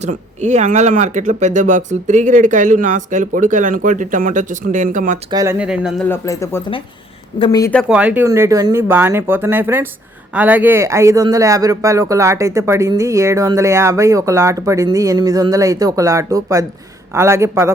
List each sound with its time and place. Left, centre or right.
0.0 s speech: right
5.3 s speech: centre
6.1 s speech: centre